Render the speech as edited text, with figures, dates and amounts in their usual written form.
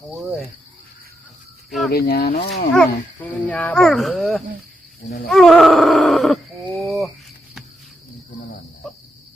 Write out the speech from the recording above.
โอ้ย ปูหรือยาเนาะ มันยาบ่เออ ปูนั่นแหละ โอ้ ปูนั่นแหละ